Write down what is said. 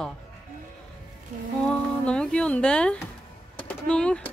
와, 너무 귀여운데? 너무.